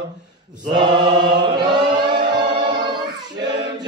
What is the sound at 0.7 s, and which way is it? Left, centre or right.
Chant, centre.